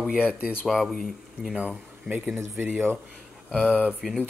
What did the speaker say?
We at this while we, you know, making this video. If you're new